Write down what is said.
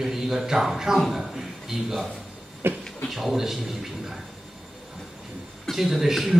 就是一个掌上的一个侨务的信息平台。现在在市。